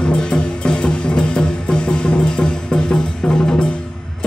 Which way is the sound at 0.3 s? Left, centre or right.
Left.